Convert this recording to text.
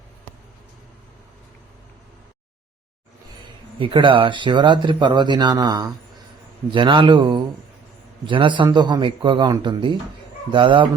ఇక్కడ శివరాత్రి పర్వదినాన జనసందోహం ఎక్కువగా ఉంటుంది. దాదాపు.